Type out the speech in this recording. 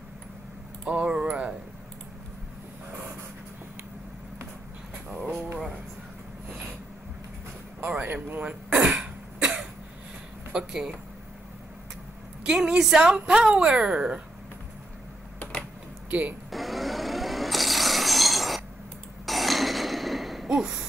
Alright. Alright. Alright, everyone. Okay. Give me some power! Okay. Oof.